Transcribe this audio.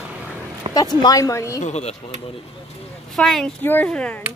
That's my money. Oh, that's my money. Fine, it's yours then.